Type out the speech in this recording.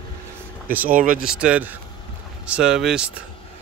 It's all registered, serviced.